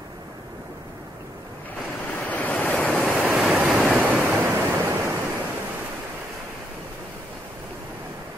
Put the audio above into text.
(no speech)